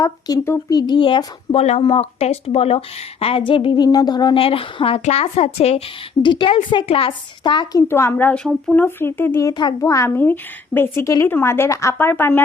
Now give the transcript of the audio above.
কিন্তু পিডিএফ বলো, mock test বলো, যে বিভিন্ন ধরনের ক্লাস আছে, ডিটেলসে ক্লাস, তা কিন্তু আমরা সম্পূর্ণ ফ্রিতে দিয়ে থাকবো। আমি বেসিক্যালি তোমাদের আপার প্রাইমারি।